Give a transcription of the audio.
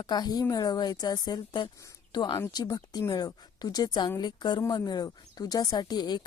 काहीही मिळवायचं असेल तर तू आमची भक्ती मिळव, तुझे चांगले कर्म मिळव. तुझ्यासाठी एक.